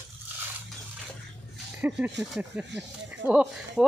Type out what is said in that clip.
โอ้โห